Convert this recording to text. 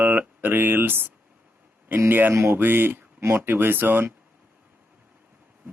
Reels, Indian movie, motivation.